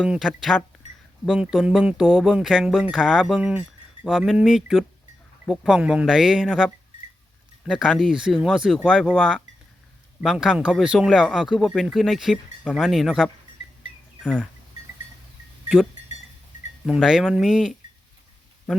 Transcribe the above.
งชัดๆ เบิ่งตนเบิ่งโตเบิ่งแข้งเบิ่งขาเบิ่งว่ามันมีจุด บกพร่องหม่องใดนะครับ ในการที่ซื้องัวซื้อควายเพราะว่า บางครั้งเขาไปส่งแล้วคือบ่เป็นคือในคลิปประมาณนี้เนาะครับ จุด หม่องใดมันมี